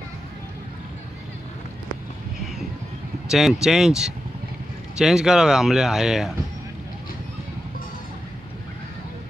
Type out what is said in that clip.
Change change change કર હવે આમ લે. હા.